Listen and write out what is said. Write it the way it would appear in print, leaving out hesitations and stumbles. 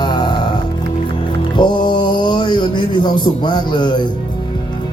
โอ้ยวันนี้มีความสุขมากเลย